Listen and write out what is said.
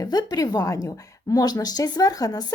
Випріваню. Можна ще й зверху.